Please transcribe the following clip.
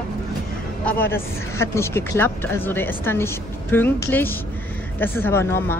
Aber das hat nicht geklappt, also der ist dann nicht pünktlich. Das ist aber normal.